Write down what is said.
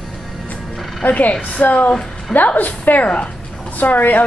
Okay, so that was Pharah. Sorry, I